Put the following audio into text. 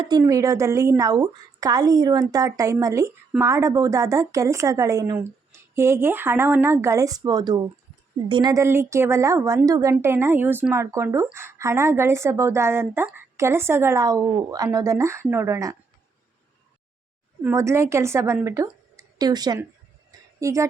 ಇವತ್ತಿನ ವಿಡಿಯೋದಲ್ಲಿ ನಾವು ಖಾಲಿ ಇರುವಂಥ ಟೈಮಲ್ಲಿ ಮಾಡಬಹುದಾದ ಕೆಲಸಗಳೇನು, ಹೇಗೆ ಹಣವನ್ನು ಗಳಿಸ್ಬೋದು, ದಿನದಲ್ಲಿ ಕೇವಲ ಒಂದು ಗಂಟೆನ ಯೂಸ್ ಮಾಡಿಕೊಂಡು ಹಣ ಗಳಿಸಬಹುದಾದಂಥ ಕೆಲಸಗಳಾವುವು ಅನ್ನೋದನ್ನು ನೋಡೋಣ. ಮೊದಲನೇ ಕೆಲಸ ಬಂದ್ಬಿಟ್ಟು ಟ್ಯೂಷನ್. ಈಗ.